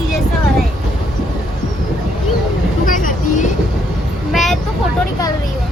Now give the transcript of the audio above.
जैसा हो रहा है. तू काय करती? मैं तो फोटो निकाल रही हूँ.